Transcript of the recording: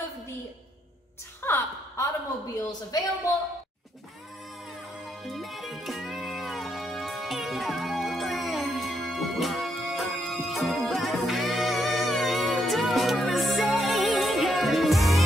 Of the top automobiles available. Met a girl in Oakland, but I don't wanna say her name.